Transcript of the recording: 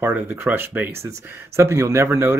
Part of the crushed base. It's something you'll never notice.